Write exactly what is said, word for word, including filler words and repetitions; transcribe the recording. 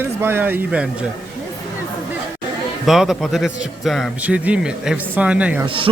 Bayağı iyi bence. Daha da patates çıktı ha. Bir şey değil mi? Efsane ya. Şu.